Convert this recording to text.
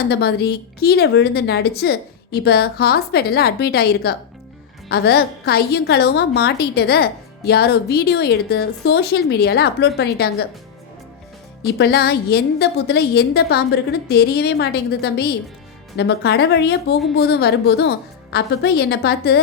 அந்த மாதிரி கீழே விழுந்து நடிச்சு இப்போ ஹாஸ்பிட்டலில் அட்மிட் ஆகியிருக்கா. அவ கையும் களவுமா மாட்டிக்கிட்டதை யாரோ வீடியோ எடுத்து சோஷியல் மீடியாவில் அப்லோட் பண்ணிட்டாங்க. இப்பெல்லாம் எந்த புத்துல எந்த பாம்பு இருக்குன்னு தெரியவே மாட்டேங்குது தம்பி. நம்ம கடை வழியாக போகும்போதும் வரும்போதும் அப்பப்போ என்னை பார்த்து.